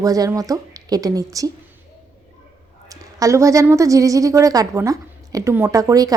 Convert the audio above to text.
ভাজার মতো কেটে নিচ্ছি। আলু ভাজার মতো ঝিরিঝিরি করে কাটবো না, একটু মোটা করেই।